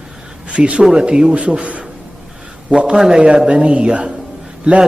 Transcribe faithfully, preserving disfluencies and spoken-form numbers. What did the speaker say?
في سورة يوسف: وقال يا بني لا.